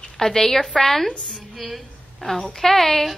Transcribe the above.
Are they your friends? Mm-hmm. Okay.